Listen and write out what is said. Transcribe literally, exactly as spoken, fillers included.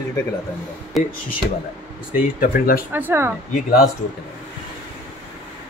कहलाता है मेरा। ये शीशे वाला है, इसका ये टफन ग्लास। अच्छा। ये ग्लास डोर कहलाता है।